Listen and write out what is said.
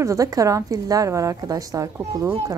Burada da karanfiller var arkadaşlar. Kokulu.